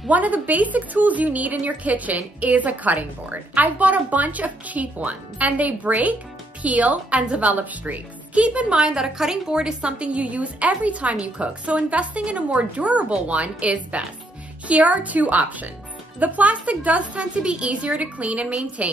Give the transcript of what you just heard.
One of the basic tools you need in your kitchen is a cutting board. I've bought a bunch of cheap ones and they break, peel, and develop streaks. Keep in mind that a cutting board is something you use every time you cook, so investing in a more durable one is best. Here are two options. The plastic does tend to be easier to clean and maintain.